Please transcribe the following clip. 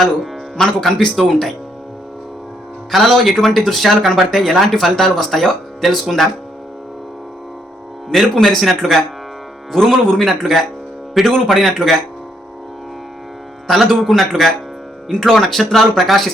మనకు కనిపిస్తూ ఉంటాయి. కలలో ఎటువంటి దృశ్యాలు కనబడితే ఎలాంటి ఫలితాలు వస్తాయో తెలుసుకుందాం. మెరుపు మెరిసినట్లుగా, ఉరుములు ఉరిమినట్లుగా, పిడుగులు పడినట్లుగా, తల దువ్వుకున్నట్లుగా, ఇంట్లో నక్షత్రాలు.